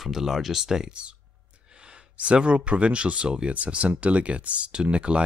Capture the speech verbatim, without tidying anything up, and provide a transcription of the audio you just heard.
From the larger states. Several provincial Soviets have sent delegates to Nikolai.